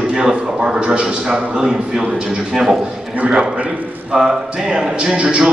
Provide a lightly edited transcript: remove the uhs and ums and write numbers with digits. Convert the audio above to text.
Galiff, Barbara Drescher, Scott Lilienfield, and Ginger Campbell. And here we go. Ready? Dan, Ginger, Julie.